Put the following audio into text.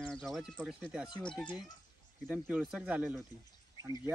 गव्हाची परिस्थिती अशी होती की एकदम पिवळसर झालेली होती आणि ज्या.